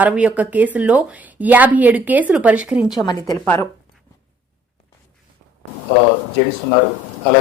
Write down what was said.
61 కేసుల్లో 57 కేసులు పరిష్కరించామని తెలిపారు. జెంట్స్ ఉన్నారు.